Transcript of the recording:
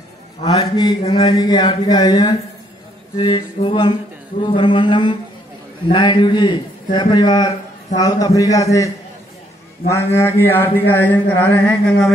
आज की गंगा जी की आरती का आयोजन श्री सुब्रमण्यम नायडू जी सह परिवार साउथ अफ्रीका से मां गंगा की आरती का आयोजन करा रहे हैं। गंगा।